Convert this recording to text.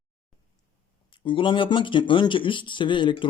Uygulama yapmak için önce üst seviye elektronik